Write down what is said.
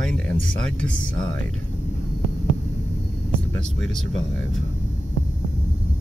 And side to side. It's the best way to survive.